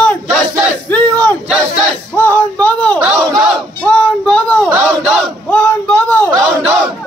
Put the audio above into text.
Justice! We want justice! Mohan Babu! Down, down! Mohan Babu! Down, down! Mohan Babu! Down, down!